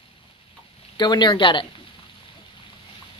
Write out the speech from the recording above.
Go in there and get it.